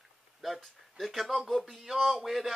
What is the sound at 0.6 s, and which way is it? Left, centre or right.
Speech, centre.